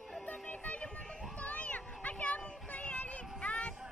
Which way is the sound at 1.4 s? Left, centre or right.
Left.